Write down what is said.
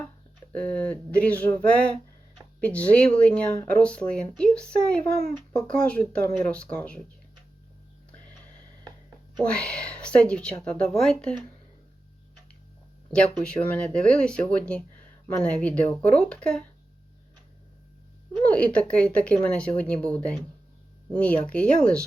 дріжджове підживлення рослин. І все, і вам покажуть там і розкажуть. Ой, все, дівчата, давайте. Дякую, що ви мене дивились. Сьогодні в мене відео коротке. Ну, і такий в мене сьогодні був день. Ніякий, я лежала.